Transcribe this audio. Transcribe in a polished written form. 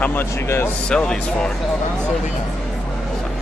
How much you guys sell these for?